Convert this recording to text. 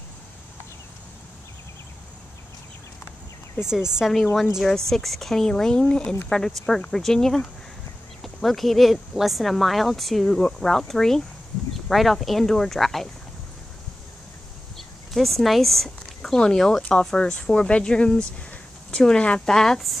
This is 7106 Kenny Lane in Fredericksburg, Virginia. Located less than a mile to Route 3, right off Andor Drive. This nice colonial offers 4 bedrooms, 2.5 baths.